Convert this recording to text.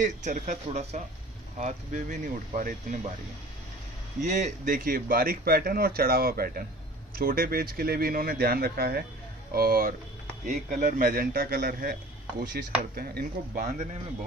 ये चरखा थोड़ा सा हाथ में भी नहीं उठ पा रहे, इतने भारी है। ये देखिए बारीक पैटर्न और चढ़ावा पैटर्न, छोटे पेज के लिए भी इन्होंने ध्यान रखा है। और एक colour magenta colour है, कोशिश करते हैं इनको बांधने में।